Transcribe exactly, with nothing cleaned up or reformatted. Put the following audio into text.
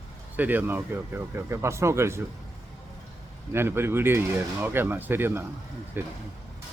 ശരി എന്നാൽ, okay okay okay okay. ഭക്ഷണമൊക്കെ കഴിച്ചു. ഞാനിപ്പോൾ ഒരു വീഡിയോ ചെയ്യായിരുന്നു. ഓക്കെ എന്നാൽ, ശരി എന്നാൽ, ശരി.